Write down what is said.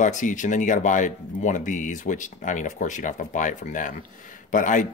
Bucks each, and then you got to buy one of these, which, I mean, of course you don't have to buy it from them. But I